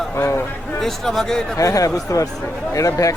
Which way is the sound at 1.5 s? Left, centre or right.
Left.